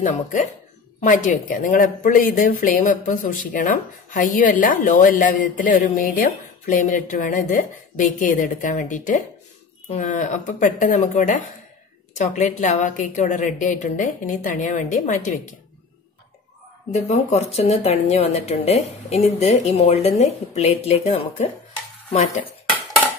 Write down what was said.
നമുക്ക് മാറ്റി വെക്കാം. നിങ്ങൾ എപ്പോഴും ഇത് ഫ്ലെയിം എപ്പോഴും സൂക്ഷിക്കണം. ഹൈയും അല്ല ലോ അല്ല വിധത്തിൽ ഒരു മീഡിയം ഫ്ലെയിമിലിട്ട് വേണം ഇത് ബേക്ക് ചെയ്തെടുക്കാൻ വേണ്ടിയിട്ട്. അപ്പോൾ പെട്ടെന്ന് നമുക്കിവിടെ chocolate lava cake ഇവിടെ റെഡി ആയിട്ടുണ്ട്. ഇനി തണിയാൻ വേണ്ടി മാറ്റി വെക്കാം. ഇതിപ്പം കുറച്ചൊന്ന് തണിഞ്ഞ് വന്നിട്ടുണ്ട്. ഇനി ഇത് ഈ മോൾഡിൽ നിന്ന് ഈ പ്ലേറ്റിലേക്ക് നമുക്ക് മാറ്റാം.